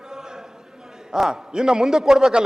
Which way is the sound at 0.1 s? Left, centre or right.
Centre.